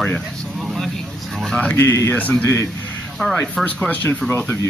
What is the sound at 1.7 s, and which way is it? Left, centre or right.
Speech, left.